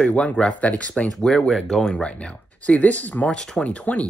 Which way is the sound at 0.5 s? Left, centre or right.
Left.